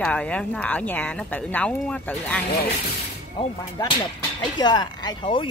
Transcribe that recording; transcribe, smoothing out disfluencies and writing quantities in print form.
Trời á, nó ở nhà nó tự nấu, tự ăn. Oh my God, thấy chưa? Ai thổi.